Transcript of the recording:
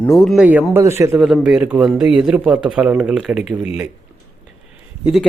100ல் 80% பேருக்கு வந்து எதிர்பார்த்த பலன்கள் கிடைக்கவில்லை. இதுக்கு.